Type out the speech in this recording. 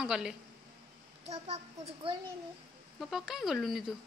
ଗଲେ? ତୋ ପାଖକୁ ଗଲିନି। ମୋ ପାଖକୁ କାହିଁ ଗଲୁନି ତୁ?